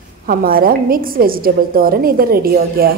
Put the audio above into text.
हमारा mix vegetable तोरन इधर रेडी हो गया।